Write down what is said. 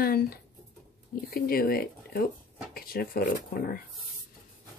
You can do it. Oh, catching a photo corner.